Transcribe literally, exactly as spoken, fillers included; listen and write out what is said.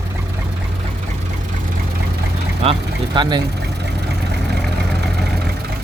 อ่ะอีกคันหนึ่ง